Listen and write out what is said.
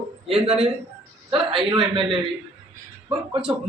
ఏందనేది? సరే అయినో ఎమ్మెల్యేవి, మరి కొంచెం.